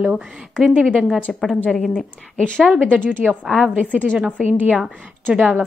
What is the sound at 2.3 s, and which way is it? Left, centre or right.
Speech, centre.